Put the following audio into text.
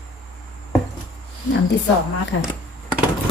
อันที่สองมาค่ะ